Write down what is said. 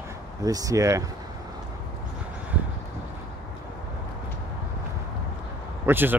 this year, which is a